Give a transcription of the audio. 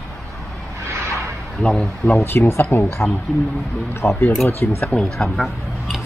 ลองชิมสักหนึ่งคำ ขอพี่โดโดชิมสักหนึ่งคำ ครับ